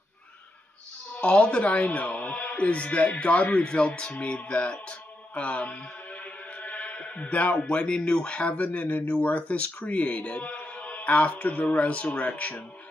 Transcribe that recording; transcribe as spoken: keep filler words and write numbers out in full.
All that I know is that God revealed to me that um, that when a new heaven and a new earth is created after the resurrection,